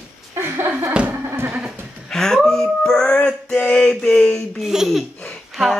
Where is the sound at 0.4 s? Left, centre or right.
Right.